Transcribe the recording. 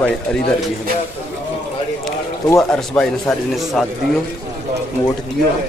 भाई और इधर भी है। तो वो हर्ष भाई ने सारे ने साथ दियो, वोट दियो।